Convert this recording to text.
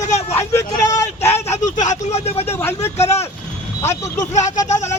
वाल्मिक कराड, त्या दुसरा अतुल मध्ये वाल्मिक कराड आणि तो दुसरा आकाता झाला.